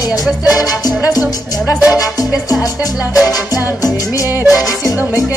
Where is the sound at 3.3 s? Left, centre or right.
Left.